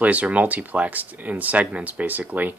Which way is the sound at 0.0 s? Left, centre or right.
Right.